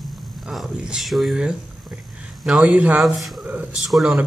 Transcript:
We'll show you here. Okay. Now you'll have scroll down a